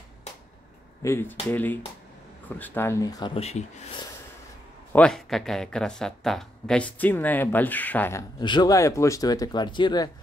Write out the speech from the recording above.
Видите, белый, хрустальный, хороший. Ой, какая красота! Гостиная большая. Жилая площадь у этой квартиры.